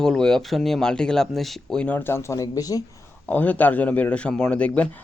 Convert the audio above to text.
বলবো, এই অপশন নিয়ে মাল্টি খেলে আপনি উইন হওয়ার চান্স অনেক বেশি। অবশ্যই তার জন্য ভিডিওটা সম্পূর্ণ দেখবেন।